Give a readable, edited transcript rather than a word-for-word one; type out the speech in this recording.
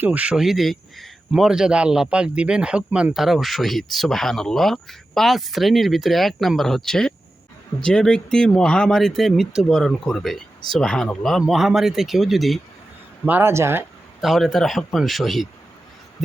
শহীদে মর্যাদা আল্লাহ পাক দিবেন, হুকমান তারাও শহীদ। সুবহানাল্লাহ। পাঁচ শ্রেণীর ভিতরে এক নম্বর হচ্ছে যে ব্যক্তি মহামারীতে মৃত্যুবরণ করবে। সুবহানাল্লাহ। মহামারীতে কেউ যদি মারা যায় তাহলে তারা হুকমান শহীদ।